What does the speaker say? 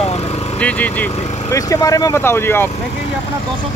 जी जी जी। तो इसके बारे में बताओ जी आप। देखिए ये अपना 200।